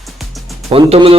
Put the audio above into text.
19.